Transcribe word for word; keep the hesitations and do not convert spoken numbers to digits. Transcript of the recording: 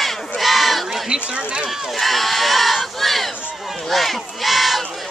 Repeat third down.